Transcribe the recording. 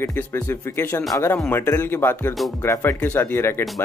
की स्पेसिफिकेशन, अगर हम मटेरियल की बात करें तो ग्रेफाइट के साथ ये रैकेट।